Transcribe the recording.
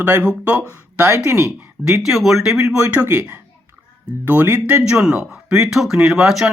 সম্প্রদায়ভুক্ত। তাই তিনি দ্বিতীয় গোলটেবিল বৈঠকে দলিতদের জন্য পৃথক নির্বাচন।